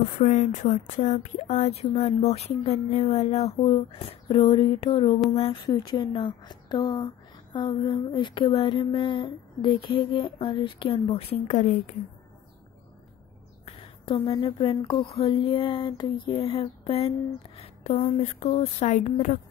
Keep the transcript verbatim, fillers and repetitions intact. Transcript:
Friends WhatsApp, आज मैं unboxing करने वाला हूँ रोरिटो रोबोमैक्स फ्यूचर now. तो अब हम इसके बारे में देखेंगे और इसकी अनबॉक्सिंग करेंगे। तो मैंने पेन को खोल लिया है, तो ये है पेन। तो हम इसको साइड में रख।